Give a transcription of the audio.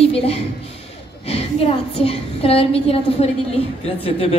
Grazie per avermi tirato fuori di lì. Grazie a te per